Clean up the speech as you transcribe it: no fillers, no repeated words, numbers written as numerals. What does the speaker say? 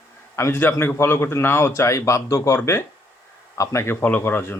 আমি যদি আপনাকে ফলো করতে নাও চাই, বাধ্য করবে আপনাকে ফলো করার জন্য।